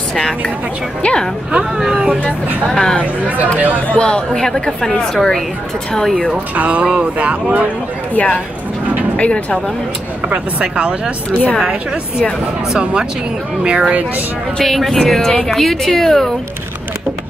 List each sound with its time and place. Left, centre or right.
1.0 s speech: centre
1.5 s speech: centre
2.7 s speech: centre
3.5 s speech: right
3.9 s speech: centre
6.3 s speech: right
8.1 s speech: left
10.3 s speech: right
13.7 s speech: right
14.6 s speech: centre